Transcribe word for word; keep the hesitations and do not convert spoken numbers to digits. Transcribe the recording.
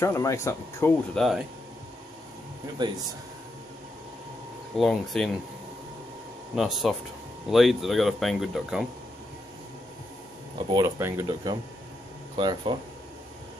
Trying to make something cool today. Look at these long, thin, nice soft leads that I got off banggood dot com. I bought off banggood dot com, clarify.